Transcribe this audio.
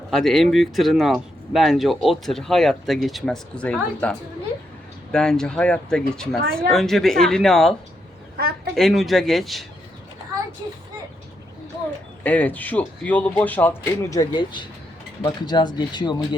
Hadi en büyük tırını al. Bence o tır hayatta geçmez Kuzey buradan. Bence hayatta geçmez. Hayatta. Önce bir elini al. Hayatta En uca geç. Herkesi bu. Evet, şu yolu boşalt, en uca geç. Bakacağız geçiyor mu.